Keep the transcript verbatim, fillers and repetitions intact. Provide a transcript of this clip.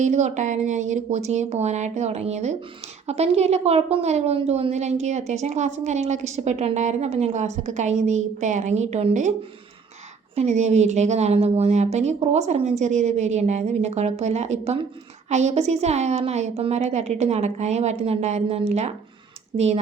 തൊട്ടായിരുന്നു ഞാൻ ഈ ഒരു കോച്ചിങ്ങിന് പോകാനായിട്ട് തുടങ്ങിയത്. അപ്പോൾ എനിക്ക് വലിയ കുഴപ്പവും കാര്യങ്ങളൊന്നും തോന്നുന്നില്ല. എനിക്ക് അത്യാവശ്യം ക്ലാസ്സും കാര്യങ്ങളൊക്കെ ഇഷ്ടപ്പെട്ടിട്ടുണ്ടായിരുന്നു. അപ്പോൾ ഞാൻ ക്ലാസ്സൊക്കെ കഴിഞ്ഞ് ദേ ഇപ്പം ഇറങ്ങിയിട്ടുണ്ട്. പിന്നെ ഇതേ വീട്ടിലേക്ക് നടന്ന് പോകുന്നത്. അപ്പോൾ എനിക്ക് ക്രോസ് ഇറങ്ങാൻ ചെറിയൊരു പേടിയുണ്ടായിരുന്നു. പിന്നെ കുഴപ്പമില്ല. ഇപ്പം അയ്യപ്പ സീസൺ ആയ കാരണം അയ്യപ്പന്മാരെ തട്ടിയിട്ട് നടക്കാനേ പറ്റുന്നുണ്ടായിരുന്നില്ല. ദേ.